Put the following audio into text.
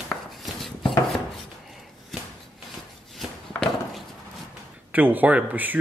这五花也不需。